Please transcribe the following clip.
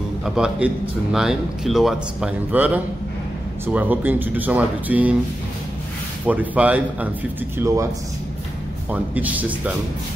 About 8 to 9 kilowatts per inverter. So we're hoping to do somewhere between 45 and 50 kilowatts on each system.